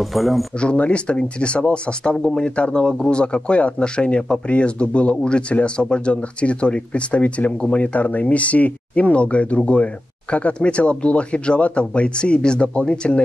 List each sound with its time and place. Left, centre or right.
0.0 s speech: centre
0.7 s speech: left; by 2.5 s centre
2.5 s speech: left